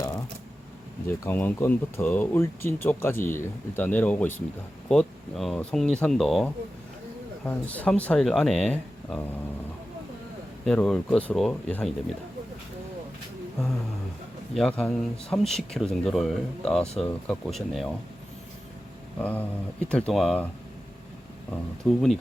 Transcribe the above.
이제 강원권부터 울진 쪽까지 일단 내려오고 있습니다. 곧 속리산도 한 3, 4일 안에 내려올 것으로 예상이 됩니다. 약 한 30km 정도를 따서 갖고 오셨네요. 이틀 동안 두 분이.